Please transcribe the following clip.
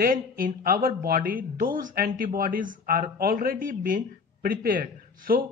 Then in our body those antibodies are already been prepared. So